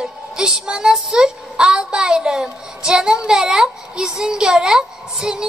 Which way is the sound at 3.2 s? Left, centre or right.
Centre.